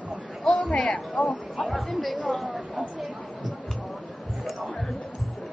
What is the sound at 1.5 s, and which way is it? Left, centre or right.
Speech, centre.